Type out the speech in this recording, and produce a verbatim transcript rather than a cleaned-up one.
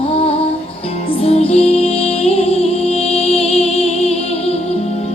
Zuye.